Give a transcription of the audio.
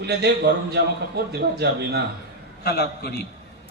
ছেলেদের গরম জামা কাপড় দেওয়া যাবে না। লাভ করি।